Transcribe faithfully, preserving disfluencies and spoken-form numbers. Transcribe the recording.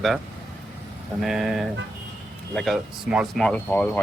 હતા અને like a small small hall હોય.